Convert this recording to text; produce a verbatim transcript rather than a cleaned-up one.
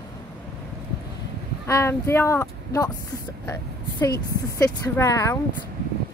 Um, there are lots of seats to sit around.